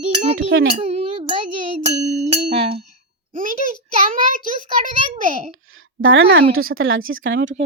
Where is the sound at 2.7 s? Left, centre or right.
Right.